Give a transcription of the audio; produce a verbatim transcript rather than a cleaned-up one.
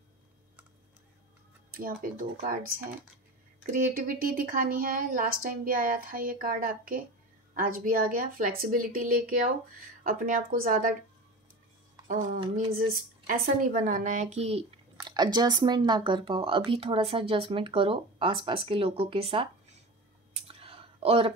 यहाँ पे दो कार्ड्स हैं। क्रिएटिविटी दिखानी है, लास्ट टाइम भी आया था ये कार्ड आपके, आज भी आ गया। फ्लेक्सिबिलिटी लेके आओ, अपने आप को ज़्यादा मीन्स ऐसा नहीं बनाना है कि एडजस्टमेंट ना कर पाओ। अभी थोड़ा सा एडजस्टमेंट करो आसपास के लोगों के साथ और।